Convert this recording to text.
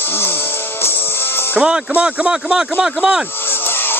Come on, come on, come on, come on, come on, come on.